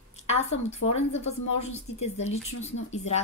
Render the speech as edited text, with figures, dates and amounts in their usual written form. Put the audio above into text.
Аз съм отворен за възможностите за личностно израстване.